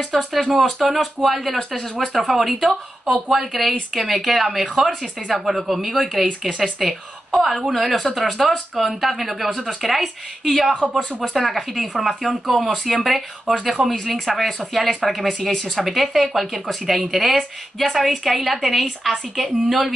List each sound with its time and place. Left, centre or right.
0.1 s a woman's voice: centre